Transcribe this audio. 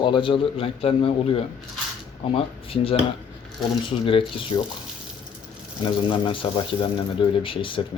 Alacalı renklenme oluyor ama fincana olumsuz bir etkisi yok. En azından ben sabahki demlemede öyle bir şey hissetmedim.